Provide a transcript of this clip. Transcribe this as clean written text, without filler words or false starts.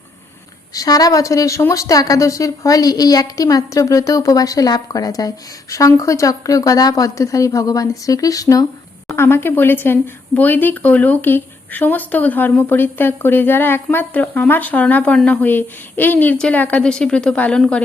সারা বছরের সমস্ত একাদশীর ফলই এই একটি মাত্র ব্রত উপবাসে লাভ করা যায়। শঙ্খ, চক্র, গদা, পদ্মধারী ভগবান শ্রীকৃষ্ণ আমাকে বলেছেন, বৈদিক ও লৌকিক সমস্ত ধর্ম পরিত্যাগ করে যারা একমাত্র আমার শরণাপন্ন হয়ে এই নির্জলা একাদশী ব্রত পালন করে।